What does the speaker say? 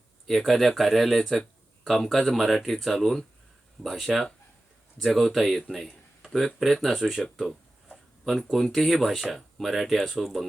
एखाद्या कार्यालयाचं कामकाज मराठीत चालवून भाषा जगवता येत नाही. तो एक प्रयत्न असू शकतो, पण कोणतीही भाषा, मराठी असो, बंगाली.